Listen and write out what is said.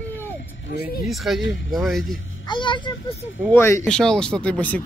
Ну иди, сходи, давай иди. А я же босиком. Ой, мешало, что ты босиком.